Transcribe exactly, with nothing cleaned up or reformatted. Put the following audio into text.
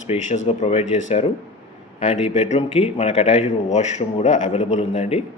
స్పేషియస్గా ప్రొవైడ్ చేశారు. అండ్ ఈ బెడ్రూమ్కి మనకు అటాచ్డ్ వాష్రూమ్ కూడా అవైలబుల్ ఉందండి.